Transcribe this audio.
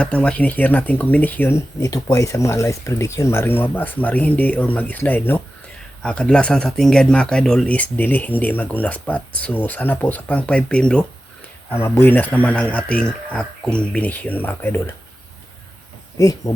Lahat ng mga sinishare natin kombinasyon, ito po ay sa mga live prediction, maring mabas, maring hindi, or mag-slide, no? Kadalasan sa ating guide, mga ka-idol, is dili, hindi mag-on the spot. So sana po sa pang 5 PM draw, mabuinas naman ang ating combination, mga ka-idol. Okay.